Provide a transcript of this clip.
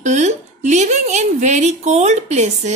People living in very cold places.